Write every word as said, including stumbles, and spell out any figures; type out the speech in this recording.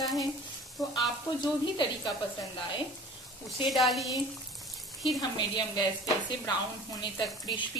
है। तो आपको जो भी तरीका पसंद आए उसे डालिए। फिर हम मीडियम गैस पे इसे ब्राउन होने तक, क्रिस्पी।